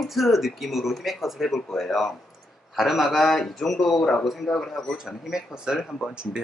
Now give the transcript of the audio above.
포인트 느낌으로 히메컷을 해볼 거예요. 가르마가 이 정도라고 생각을 하고 저는 히메컷을 한번 준비해.